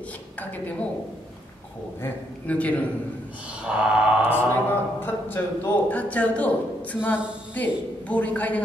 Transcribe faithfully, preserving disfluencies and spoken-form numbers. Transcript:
引っ掛けてもこうね抜ける。はあ。それが立っちゃうと立っちゃうと詰まってボールに回転が。